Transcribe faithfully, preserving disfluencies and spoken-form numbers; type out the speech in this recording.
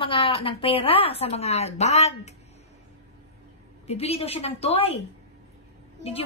Mga ng pera sa mga bag. Bibili daw siya ng toy. Did you